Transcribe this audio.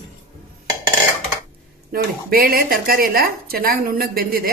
ನೋಡಿ, ಬೇಳೆ ತರಕಾರಿ ಎಲ್ಲ ಚೆನ್ನಾಗಿ ನುಣ್ಣಗೆ ಬೆಂದಿದೆ.